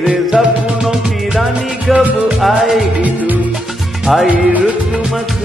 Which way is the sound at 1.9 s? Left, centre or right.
Right.